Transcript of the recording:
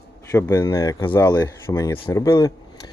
Щоб не казали, що ми ніц не робили.